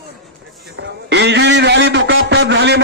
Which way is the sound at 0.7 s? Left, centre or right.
Right.